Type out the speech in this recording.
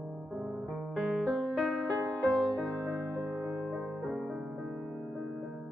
(no speech)